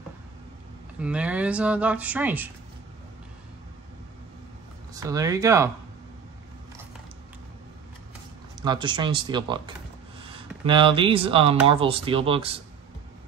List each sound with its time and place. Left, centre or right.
0.9 s speech: centre
4.9 s speech: centre
8.5 s speech: centre